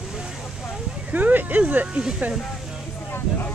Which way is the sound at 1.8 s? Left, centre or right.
Right.